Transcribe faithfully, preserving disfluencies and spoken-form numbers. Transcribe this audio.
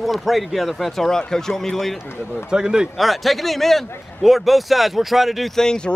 We want to pray together if that's all right. Coach, you want me to lead it? Take a knee. All right, take a knee, man. Lord, both sides, we're trying to do things the